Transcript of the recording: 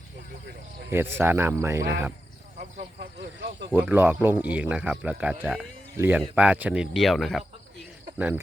เฮ็ดสระน้ำใหม่นะครับ ขุดลอกลงอีกนะครับ แล้วก็จะเลี้ยงปลาชนิดเดียวนะครับ นั่น